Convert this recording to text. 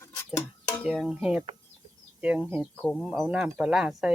จ้ะ แกงเห็ด แกงเห็ดขม เอาน้ำปลาร้าใส่